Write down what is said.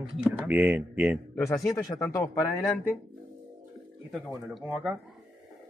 Tranquilo, ¿no? Bien, bien. Los asientos ya están todos para adelante. Y esto que bueno, lo pongo acá.